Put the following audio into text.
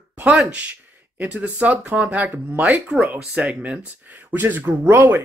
punch into the subcompact micro segment, which is growing.